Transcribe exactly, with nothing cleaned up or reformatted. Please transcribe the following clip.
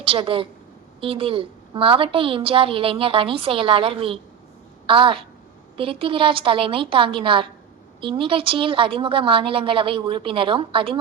பெற்றது. இதில் மாவட்ட எம்ஜிஆர் இளைஞர் அணி செயலாளர் we. R. Prithviraj தலைமை தாங்கினார். இந்நிகழ்ச்சியில் அதிமுக மாநிலங்களவை உறுப்பினரும் அதிமுக.